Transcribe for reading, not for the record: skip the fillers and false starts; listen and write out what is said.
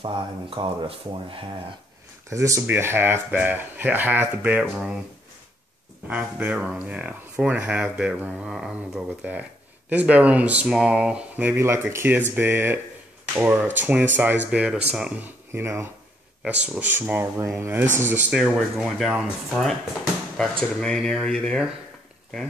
5 and call it a 4.5. Because this will be a half bath, half the bedroom. Half bedroom, yeah. 4.5 bedroom. I'm gonna go with that. This bedroom is small, maybe like a kid's bed or a twin size bed or something, you know. That's a small room. Now this is a stairway going down the front, back to the main area there. Okay.